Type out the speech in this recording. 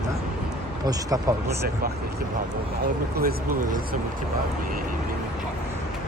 Poczta Polska. Боже, як пахне кебабом. Але ми колись були на цьому кебабі і він не пахне.